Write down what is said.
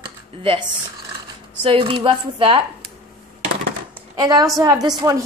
this. So you'll be left with that. And I also have this one.